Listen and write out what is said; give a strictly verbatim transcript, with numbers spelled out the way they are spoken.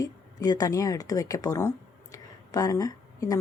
இதை தனியாக எடுத்து வைக்க போகிறோம். பாருங்கள், இந்த.